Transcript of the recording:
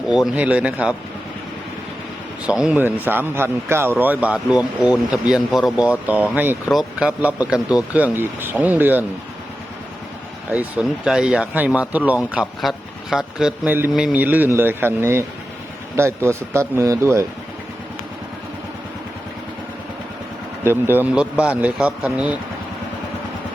โอนให้เลยนะครับ 23,900 บาทรวมโอน ทะเบียนพรบต่อให้ครบครับ รับประกันตัวเครื่องอีก 2 เดือน ใครสนใจอยากให้มาทดลองขับคลัตช์เคิร์ดไม่มีลื่นเลยคันนี้ ได้ตัวสตาร์ทมือด้วย เดิมๆรถบ้านเลยครับคันนี้